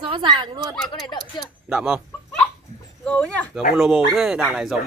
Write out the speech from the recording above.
Rõ ràng luôn. Này con này đậm chưa? Đậm không? Gấu nhỉ? Giống con Lobo thế, đàn này giống.